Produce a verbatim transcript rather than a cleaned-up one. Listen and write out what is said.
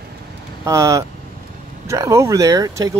Uh, drive over there, take a